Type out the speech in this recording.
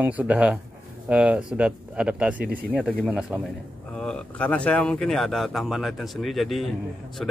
Sudah adaptasi di sini atau gimana selama ini? Karena saya mungkin ya ada tambahan latihan sendiri, jadi sudah.